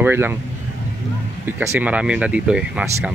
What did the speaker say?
Aware lang kasi marami na dito eh, mga scam.